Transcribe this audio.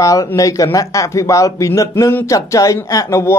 នៃគណៈអភិបាលពិនិត្យនិងចាត់ចែងអនុវត្ត។